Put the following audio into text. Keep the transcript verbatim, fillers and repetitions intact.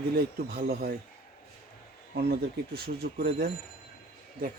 দিলে একটু ভালো হয়, অন্যদেরকে একটু সুযোগ করে দেন। দেখা।